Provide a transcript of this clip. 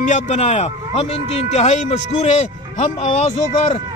कामयाब बनाया। हम इनके इंतहाई मशकूर है। हम आवाज़ होकर।